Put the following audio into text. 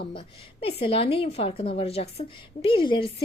Mı? Mesela neyin farkına varacaksın? Birileri